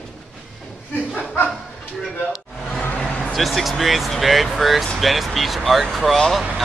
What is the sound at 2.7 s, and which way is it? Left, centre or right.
Vehicle, centre.